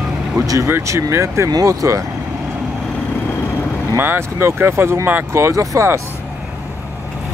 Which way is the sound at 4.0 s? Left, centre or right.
Right.